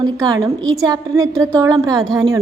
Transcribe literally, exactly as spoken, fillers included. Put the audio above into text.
കാണും ഈ ചാപ്റ്ററിന് ഇത്രത്തോളം പ്രാധാന്യം.